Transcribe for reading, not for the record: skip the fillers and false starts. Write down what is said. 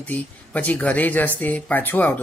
પછી ઘરે જ રસ્તે પાછો આવતો.